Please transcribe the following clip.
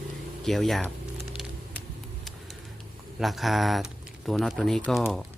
เกลียวหยาบ ราคาตัวน็อตตัวนี้ก็